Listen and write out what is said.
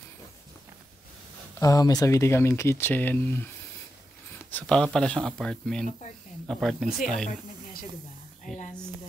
Ah, may sarili kaming kitchen. So, para pala siyang apartment. Apartment. Kasi Apartment style. Apartment nga siya, diba? Island.